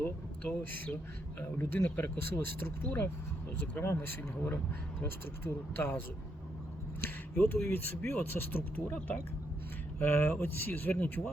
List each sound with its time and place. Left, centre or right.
0.0 s speech: centre
1.4 s speech: left
7.3 s speech: left
10.0 s speech: left